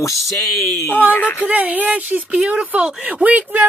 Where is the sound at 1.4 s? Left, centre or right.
Right.